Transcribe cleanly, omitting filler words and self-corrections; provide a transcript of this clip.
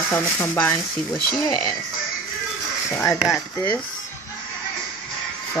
I told her to come by and see what she has. So I got this.